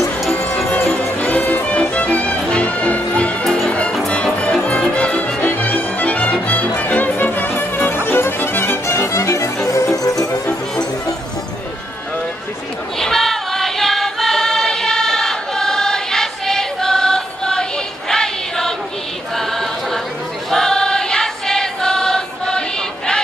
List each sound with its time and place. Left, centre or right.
0.3 s music: left
0.7 s music: left
5.4 s music: left
13.0 s choir: centre